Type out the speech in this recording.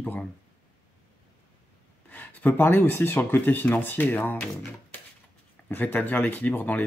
Ça peut parler aussi sur le côté financier, hein, rétablir l'équilibre dans les